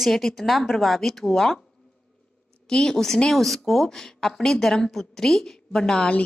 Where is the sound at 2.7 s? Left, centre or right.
Centre.